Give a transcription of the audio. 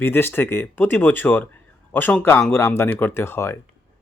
বিদেশ থেকে প্রতি বছর অসংখ্য আঙ্গুর আমদানি করতে হয়।